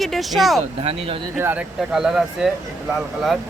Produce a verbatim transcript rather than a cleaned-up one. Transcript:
দেড়শো। ধানি জর্জেটের আরেকটা কালার আছে, এটা লাল কালার।